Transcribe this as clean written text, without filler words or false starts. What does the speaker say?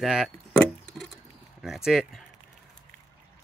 That, and that's it.